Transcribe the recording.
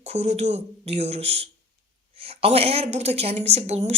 Kurudu diyoruz. Ama eğer burada kendimizi bulmuş.